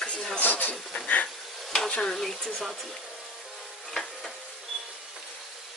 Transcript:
Because it's not salty. I'm not trying to make too salty.